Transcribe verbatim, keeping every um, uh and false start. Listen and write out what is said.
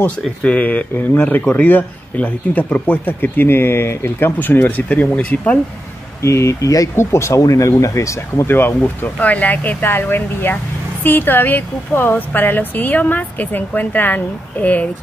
Este, en una recorrida en las distintas propuestas que tiene el campus universitario municipal y, y hay cupos aún en algunas de ellas. ¿Cómo te va? Un gusto. Hola, ¿qué tal? Buen día. Sí, todavía hay cupos para los idiomas que se encuentran eh,